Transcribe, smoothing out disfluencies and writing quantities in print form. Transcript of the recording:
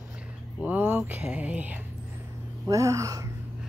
Okay. Well,